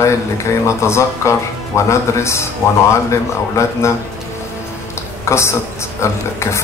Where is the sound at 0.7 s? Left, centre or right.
Left.